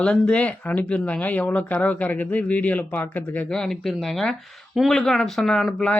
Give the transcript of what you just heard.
அளந்தே அனுப்பியிருந்தாங்க. எவ்வளோ கறவை கறக்குது வீடியோவில் பார்க்கறதுக்காக அனுப்பியிருந்தாங்க. உங்களுக்கும் அனுப்ப சொன்னால் அனுப்பலாம்.